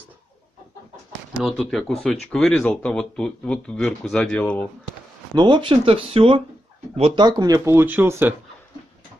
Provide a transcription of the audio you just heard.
Ну, вот тут я кусочек вырезал, там вот ту дырку заделывал. Ну, в общем-то, все. Вот так у меня получился.